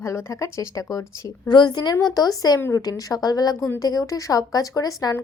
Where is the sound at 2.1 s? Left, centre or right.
Left.